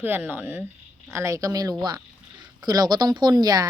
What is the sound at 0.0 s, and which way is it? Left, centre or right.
Speech, right.